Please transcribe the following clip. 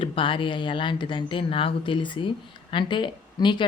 భార్య ఎలాంటిదంటే నాకు తెలిసి అంటే నీకు.